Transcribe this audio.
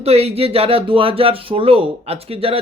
তো এই যে যারা 2016, আজকে যারা